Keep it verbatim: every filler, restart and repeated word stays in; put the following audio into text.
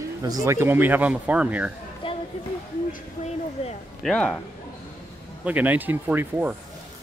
This is like the one we have on the farm here. Yeah, look at the huge plane over there. Yeah. Look at nineteen forty-four.